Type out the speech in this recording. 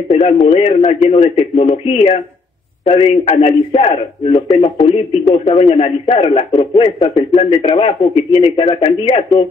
Esta edad moderna, lleno de tecnología, saben analizar los temas políticos, saben analizar las propuestas, el plan de trabajo que tiene cada candidato.